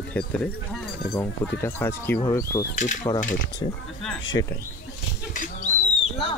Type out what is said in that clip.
ক্ষেত্রে এবং প্রতিটা কাজ কিভাবে প্রস্তুত করা হচ্ছে সেটাই।